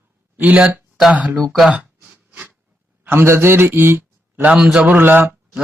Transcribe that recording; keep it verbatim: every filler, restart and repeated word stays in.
ইলা তাহলুকা। হামজা জের ই, লাম জবর লা।